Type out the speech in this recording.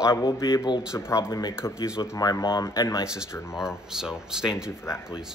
I will be able to probably make cookies with my mom and my sister tomorrow, so stay tuned for that, please.